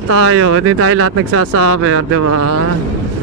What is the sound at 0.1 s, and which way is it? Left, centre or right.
Speech, right.